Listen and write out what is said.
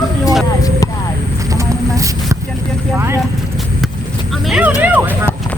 เปลี่ยนเปลี่ยนเปลี่ยนเปลี่ยน เอาแม่